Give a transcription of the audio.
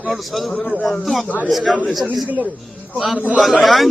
చదువుకున్న మొత్తం అతను స్కామ్ చేశారు. న్యాయం.